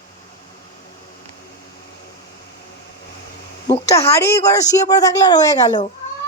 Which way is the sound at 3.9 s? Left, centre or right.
Centre.